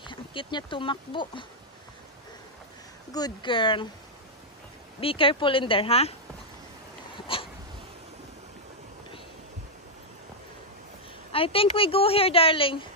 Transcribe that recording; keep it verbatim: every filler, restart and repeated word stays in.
Ang cute niya tumakbo. Good girl. Be careful in there, huh? I think we go here, darling.